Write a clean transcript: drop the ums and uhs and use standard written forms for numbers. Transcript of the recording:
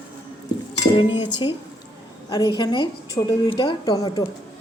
ছুলে নিয়েছি। আর এখানে ছোটো দুইটা টমেটো।